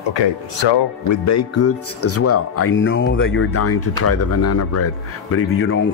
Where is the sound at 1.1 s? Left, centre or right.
Left.